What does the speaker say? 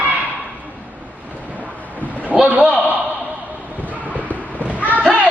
좋아, 좋아.